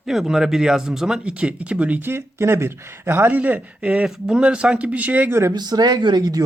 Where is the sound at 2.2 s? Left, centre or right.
Right.